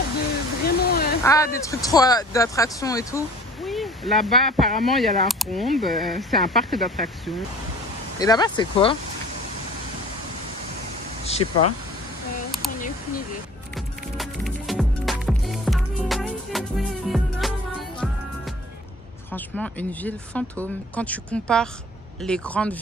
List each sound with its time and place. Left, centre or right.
0.7 s a sound: left
1.2 s speech: centre
3.6 s speech: centre
8.2 s speech: centre
11.2 s speech: left
13.7 s music: centre
19.3 s speech: centre